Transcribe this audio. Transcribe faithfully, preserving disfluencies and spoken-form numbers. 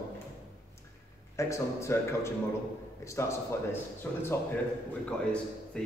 Exant uh, coaching model, it starts off like this. So at the top here, what we've got is the